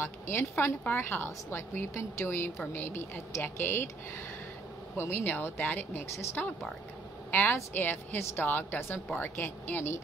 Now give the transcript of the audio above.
In front of our house like we've been doing for maybe a decade when we know that it makes his dog bark. As if his dog doesn't bark at any